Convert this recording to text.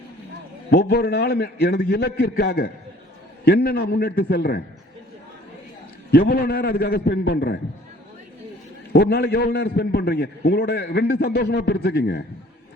ஒவ்வொரு நாளும் எனது இலக்கிற்காக என்ன நான் முன்னெடுத்து செல்றேன், எவ்வளவு நேரம் அதுக்காக ஸ்பெண்ட் பண்றேன், ஒரு நாளைக்கு எவ்வளவு நேரம் ஸ்பெண்ட் பண்றீங்க, உங்களோட ரெண்டு சந்தோஷமா பிரிச்சுக்கிங்க.